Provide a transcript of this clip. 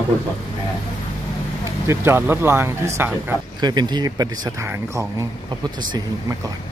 จุดจอดรถรางที่ 3 ครับ เคยเป็นที่ประดิษฐานของพระพุทธสิหิงค์มาก่อน